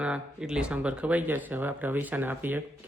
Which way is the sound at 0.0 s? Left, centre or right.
Centre.